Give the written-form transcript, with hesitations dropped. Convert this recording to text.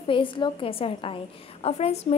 Face lock कैसे हटाएं। और फ्रेंड्स,